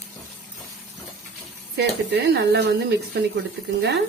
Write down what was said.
சேர்த்துட்டு நல்லா வந்து மிக்ஸ் பண்ணி கொடுத்துக்குங்க.